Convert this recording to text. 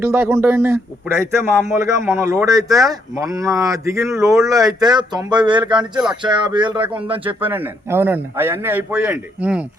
దాకా ఉంటాయండి? ఇప్పుడైతే మామూలుగా మన లోడ్ అయితే మొన్న దిగిన లోడ్లో అయితే 90,000 కానించి 1,50,000 దాకా ఉందని చెప్పానండి నేను. అవునండి. అవన్నీ అయిపోయాయండి.